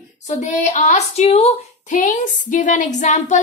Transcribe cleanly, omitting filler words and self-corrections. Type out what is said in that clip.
So they asked you things, give an example.